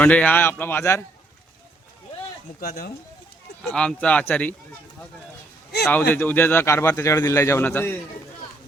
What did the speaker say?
म्हणजे हा आपला बाजार. मुकादम. हा आमचा आचारी. हा उद्याचा कारभार त्याच्याकडे दिलाय जेवणाचा.